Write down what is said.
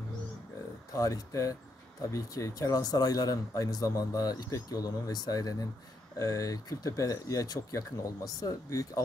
Tarihte tabii ki kervansarayların aynı zamanda İpek Yolu'nun vesairenin Kültepe'ye çok yakın olması büyük.